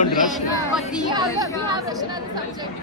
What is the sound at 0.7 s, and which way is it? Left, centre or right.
Speech, centre.